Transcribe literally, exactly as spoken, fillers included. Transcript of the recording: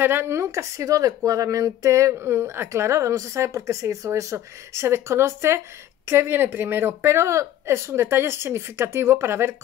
Nunca ha sido adecuadamente aclarada, no se sabe por qué se hizo eso. Se desconoce qué viene primero, pero es un detalle significativo para ver.